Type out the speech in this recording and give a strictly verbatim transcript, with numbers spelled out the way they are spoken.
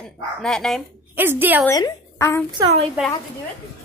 That name? It's Dylan. I'm sorry, but I have to do it.